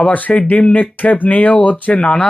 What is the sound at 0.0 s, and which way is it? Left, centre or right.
Speech, left.